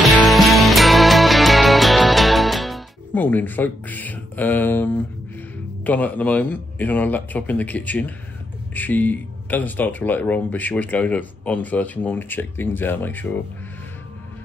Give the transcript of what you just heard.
Morning, folks. Donna at the moment is on her laptop in the kitchen. She doesn't start till later on, but she always goes on first thing in the morning to check things out, make sure.